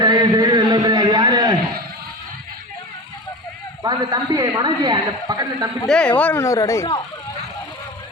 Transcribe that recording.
தயவு செய்து வெளில வந்துருங்க. அது யாரு? அந்த தம்பி மனோஜ், அந்த பக்கத்துல தம்பி. டேய், ஓரம் நூறு டேய்.